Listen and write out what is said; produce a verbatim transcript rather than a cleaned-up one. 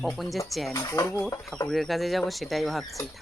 কখন যে চ্যান করবো, ঠাকুরের কাছে যাব সেটাই ভাবছি।